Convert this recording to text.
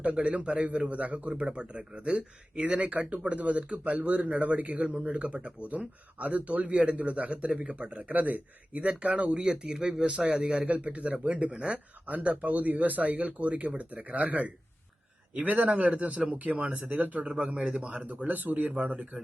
தோட்டங்களிலும் பரவி வருவதாக குறிப்பிடப்பட்டிருக்கிறது. இதனை கட்டுப்படுத்துவதற்கு பல்வேறு நடவடிக்கைகள் முன்னெடுக்கப்பட்ட போதும் அது தோல்வியடைந்துள்ளதாக தெரிவிக்கப்பட்டிருக்கிறது. இதற்கான உரிய தீர்வை விவசாய அதிகாரிகள் பெற்றுத்தர வேண்டும் என அந்த பகுதி விவசாயிகள் கோரிக்கை விடுத்திருக்கிறார்கள். இவைதான் நாங்கள் எடுத்த சில முக்கியமான செய்திகள். தொடர்பாக மேலதிகமாக அறிந்து கொள்ள சூரியன் வானொலி.